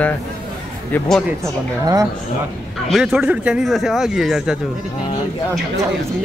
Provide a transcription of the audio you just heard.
ये बहुत ही अच्छा बंदा है। हाँ, मुझे थोड़ी थोड़ी चाइनीज वैसे आ गई है यार चाचू।